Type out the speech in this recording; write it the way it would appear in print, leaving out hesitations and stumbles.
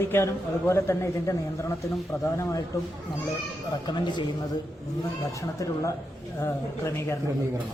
ാനും അതുപോലെ തന്നെ ഇതിന്റെ നിയന്ത്രണത്തിനും പ്രധാനമായിട്ടും നമ്മൾ റെക്കമെൻഡ് ചെയ്യുന്നത് ഒന്ന് ഭക്ഷണത്തിലുള്ള ക്രമീകരണം.